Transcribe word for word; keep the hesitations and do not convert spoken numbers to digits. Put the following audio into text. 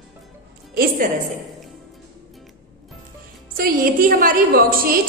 इस तरह से। सो, ये थी हमारी वर्कशीट।